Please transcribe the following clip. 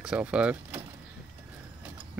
XL5.